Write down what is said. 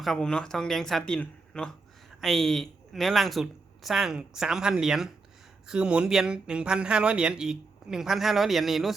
ครับผมเนาะทองแดงซาตินเนาะไอเนื้อล่างสุดสร้าง 3,000 เหรียญ คือหมุนเวียน 1,500 เหรียญอีก 1,500 เหรียญนี่รู้